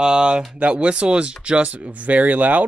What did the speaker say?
That whistle is just very loud.